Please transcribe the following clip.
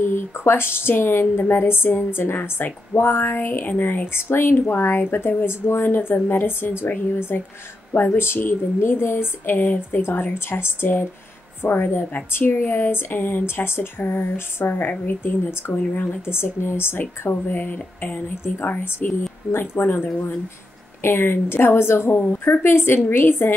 He questioned the medicines and asked like why, and I explained why, but there was one of the medicines where he was like, why would she even need this if they got her tested for the bacterias and tested her for everything that's going around, like the sickness, like COVID, and I think RSV, and like one other one. And that was the whole purpose and reason.